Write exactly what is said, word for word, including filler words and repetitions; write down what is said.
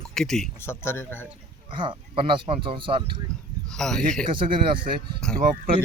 किती? सत्तर एक आहे. हां, पन्नास, पंचावन्न, साठ. हा. हे कसं गणित असतंय किंवा प्रत्येक.